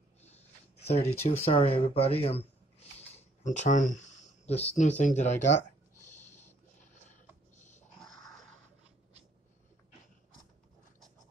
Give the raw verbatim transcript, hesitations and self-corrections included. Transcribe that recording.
thirty-two. Sorry everybody, I'm I'm trying this new thing that I got.